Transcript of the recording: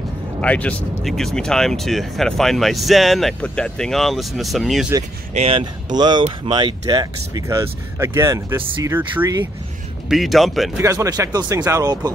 It gives me time to kind of find my zen. I put that thing on, listen to some music, and blow my decks because, again, this cedar tree be dumping. If you guys want to check those things out, I'll put